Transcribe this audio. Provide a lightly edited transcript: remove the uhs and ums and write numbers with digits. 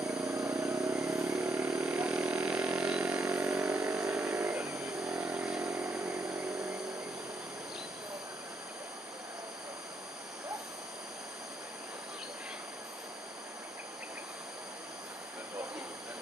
(no speech)